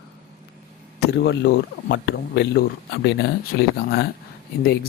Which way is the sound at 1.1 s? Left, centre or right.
Left.